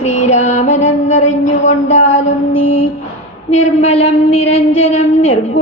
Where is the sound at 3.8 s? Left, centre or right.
Left.